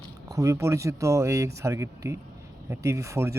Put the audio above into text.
খুবই পরিচিত এই সার্কিটটি, TV4।